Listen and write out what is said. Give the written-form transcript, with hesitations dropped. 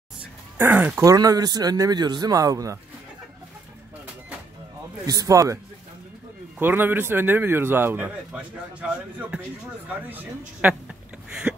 Koronavirüsün önlemi diyoruz değil mi abi buna? Yusuf abi. Koronavirüsün önlemi mi diyoruz abi buna? Evet, başka çaremiz yok. Mecburuz kardeşim.